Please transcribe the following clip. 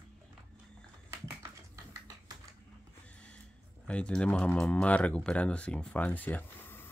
Ahí tenemos a mamá recuperando su infancia.